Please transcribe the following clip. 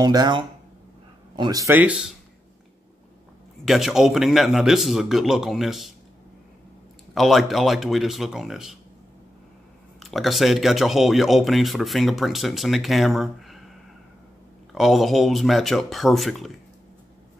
On down on his face. Got your opening that. Now this is a good look on this. I like the way this look on this. Like I said, got your openings for the fingerprint sensor and the camera. All the holes match up perfectly.